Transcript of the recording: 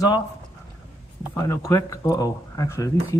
Off. We'll find out quick. Uh-oh, actually, are these